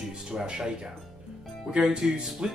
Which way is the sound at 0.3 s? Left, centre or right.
Centre.